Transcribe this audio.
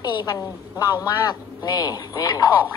ปีมันเบามาก นี่นี่ 16